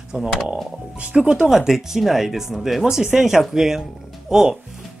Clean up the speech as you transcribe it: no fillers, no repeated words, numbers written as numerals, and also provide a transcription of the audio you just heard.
引くことができないですので、もし1100円を